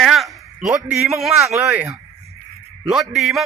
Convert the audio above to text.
ฮะรถดีมากๆเลย รถดีมาก